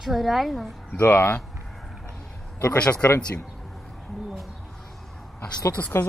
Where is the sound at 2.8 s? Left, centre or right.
Left.